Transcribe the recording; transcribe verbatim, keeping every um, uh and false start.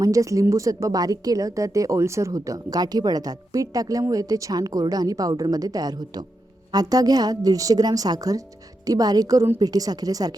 म्हणजेच लिंबू सत्व बारीक केलं तर ते ओलसर होतं, गाठी पडतात. पीठ टाकल्यामुळे ते छान कोरडं आणि पावडरमध्ये तयार होतं. आता घ्या दीडशे ग्रॅम साखर, ती बारीक करून पिठी साखरेसारखी.